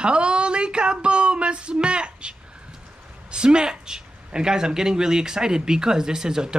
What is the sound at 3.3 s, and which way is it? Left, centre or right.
A woman's voice, right.